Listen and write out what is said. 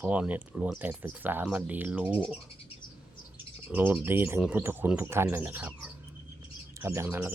พ่อเนี่ยล้วนแต่ศึกษามาดีรู้ดีถึงพุทธคุณทุกท่านเลยนะครับ ครับดังนั้นเรา